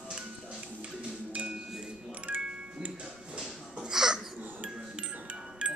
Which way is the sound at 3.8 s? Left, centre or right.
Centre.